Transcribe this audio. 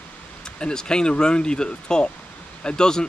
And it's kind of rounded at the top. It doesn't.